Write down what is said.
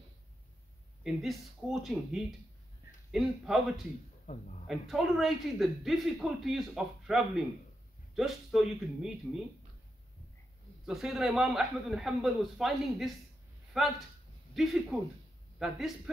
In this scorching heat, in poverty, and tolerated the difficulties of traveling just so you could meet me? So Sayyidina Imam Ahmad bin Hanbal was finding this fact difficult, that this